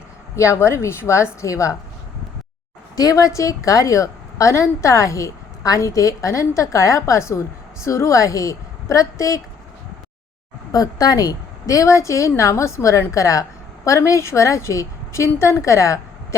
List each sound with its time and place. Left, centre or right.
0.3 s a woman's voice: left
2.9 s a woman's voice: left
10.7 s a woman's voice: left